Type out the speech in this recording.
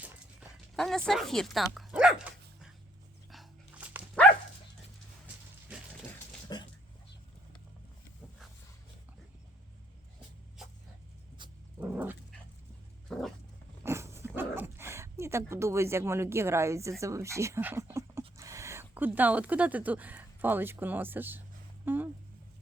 Певне, сапфір, так. Мені так подобається, як малюки граються. Це взагалі. Куда? От куди ти ту паличку носиш? М?